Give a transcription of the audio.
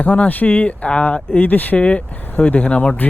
এখন আসি এই দেশে, ওই দেখেন আমার ড্রিম।